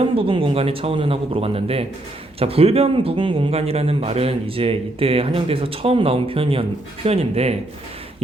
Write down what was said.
부분 공간의 차원은 하고 물어봤는데, 자, 불변 부분 공간이라는 말은 이제 이때 한양대에서 처음 나온 표현인데,